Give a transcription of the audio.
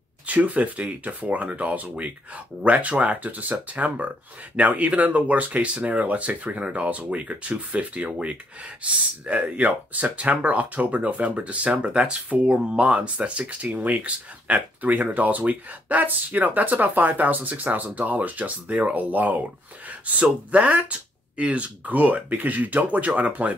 $250 to $400 a week, retroactive to September. Now, even in the worst case scenario, let's say $300 a week or $250 a week, September, October, November, December, that's 4 months, that's 16 weeks at $300 a week. That's about $5,000, $6,000 just there alone. So that is good because you don't want your unemployment